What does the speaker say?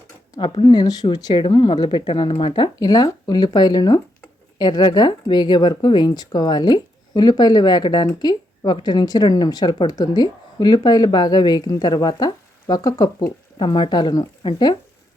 అప్పుడు నేను షూట్ చేయడం మొదలుపెట్టాను అనమాట. ఇలా ఉల్లిపాయలను ఎర్రగా వేగే వరకు వేయించుకోవాలి. ఉల్లిపాయలు వేగడానికి 1 నుంచి 2 నిమిషాలు పడుతుంది. ఉల్లిపాయలు బాగా వేగిన తర్వాత 1 కప్పు టమాటాలను, అంటే